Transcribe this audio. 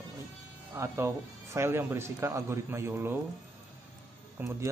Atau file yang berisikan algoritma YOLO. Kemudian.